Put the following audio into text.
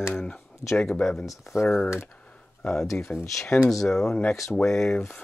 Jacob Evans III, DiVincenzo, next wave.